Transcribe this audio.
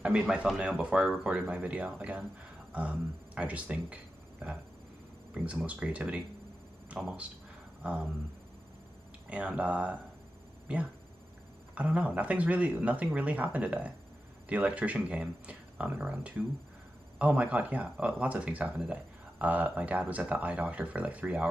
I made my thumbnail before I recorded my video again. I just think that brings the most creativity, almost. Yeah, I don't know. Nothing really happened today. The electrician came at around 2. Oh my god, yeah, lots of things happened today. My dad was at the eye doctor for like 3 hours.